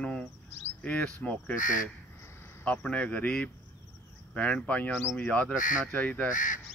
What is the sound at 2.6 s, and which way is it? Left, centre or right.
Speech, centre.